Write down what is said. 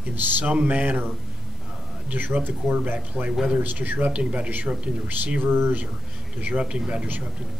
In some manner disrupt the quarterback play, whether it's disrupting by disrupting the receivers or disrupting by disrupting the